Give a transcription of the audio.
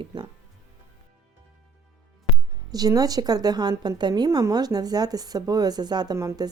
Жіночий кардиган Пантоміма можна взяти з собою за задумом.